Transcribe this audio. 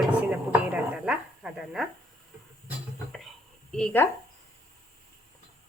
ಮೆಣಸಿನ ಪುಡಿ ಇರತ್ತಲ್ಲ ಅದನ್ನು. ಈಗ.